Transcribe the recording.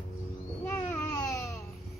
No.